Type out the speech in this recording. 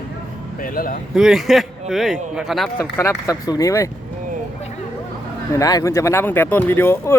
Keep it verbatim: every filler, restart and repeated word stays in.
เป็นแล้วเหรอ เฮ้ยเฮ้ยเขานับเขานับสับสูงนี้ไว้ย ไม่ได้คุณจะมานับตั้งแต่ต้นวิดีโอ